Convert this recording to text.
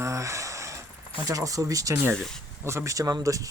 Chociaż osobiście nie wiem. Osobiście mam dość